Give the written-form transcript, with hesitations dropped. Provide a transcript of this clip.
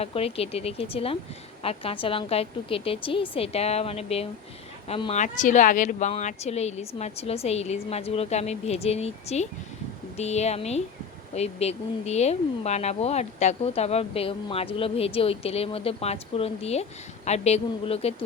করে কেটে রেখেছিলাম। আর কাঁচা লঙ্কা একটু কেটেছি, সেটা মানে মাছ ছিল, আগের মাছ ছিল, ইলিশ মাছ ছিল, সেই ইলিশ মাছগুলোকে আমি ভেজে নিচ্ছি। দিয়ে আমি ওই বেগুন দিয়ে বানাবো। আর দেখো তারপর মাছগুলো ভেজে ওই তেলের মধ্যে পাঁচ ফোড়ন দিয়ে আর বেগুনগুলোকে।